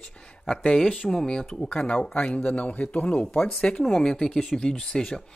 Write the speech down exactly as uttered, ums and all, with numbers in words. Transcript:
Até este momento o canal ainda não retornou. Pode ser que no momento em que este vídeo seja